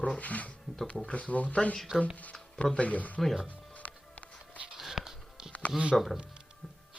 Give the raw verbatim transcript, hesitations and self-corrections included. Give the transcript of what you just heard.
Про такого красивого танчика продаємо. Ну як? Ну, добре.